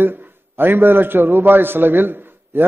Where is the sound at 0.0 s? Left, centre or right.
Right.